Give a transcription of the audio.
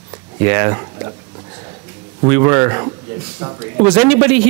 Yeah. We were. Was anybody here?